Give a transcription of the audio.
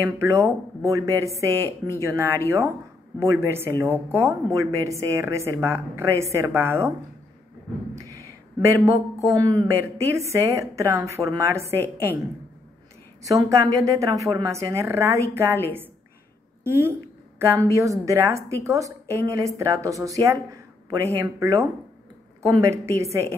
Ejemplo, volverse millonario, volverse loco, volverse reservado. Verbo convertirse, transformarse en. Son cambios de transformaciones radicales y cambios drásticos en el estrato social. Por ejemplo, convertirse